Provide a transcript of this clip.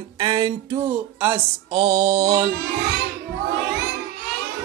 And to us all.